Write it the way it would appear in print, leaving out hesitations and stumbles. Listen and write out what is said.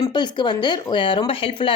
பிம்பிள்ஸ்க்கு வந்து ரொம்ப ஹெல்ப்ஃபுல்லாக.